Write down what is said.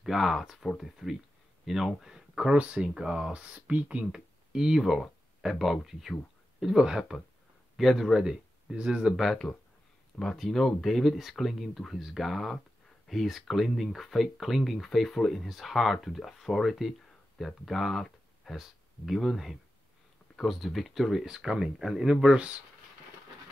Gods, 43. You know, cursing, speaking evil about you. It will happen. Get ready. This is the battle. But you know, David is clinging to his God. He is clinging faithfully in his heart to the authority that God has given him, because the victory is coming. And in verse